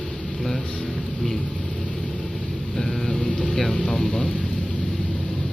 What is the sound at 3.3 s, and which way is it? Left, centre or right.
Vehicle, left.